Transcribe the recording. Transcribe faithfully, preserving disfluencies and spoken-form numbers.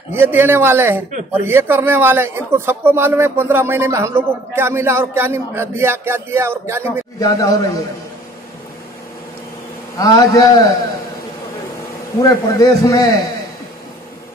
ये देने वाले हैं और ये करने वाले हैं, इनको सबको मालूम है पंद्रह महीने में हम लोगों को क्या मिला और क्या नहीं दिया, क्या दिया और क्या नहीं मिला। ज्यादा हो रही है। आज पूरे प्रदेश में।